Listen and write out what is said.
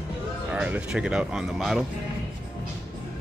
All right, let's check it out on the model.